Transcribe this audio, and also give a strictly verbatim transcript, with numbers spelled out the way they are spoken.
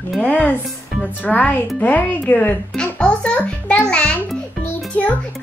Yes, that's right. Very good. And also the land need to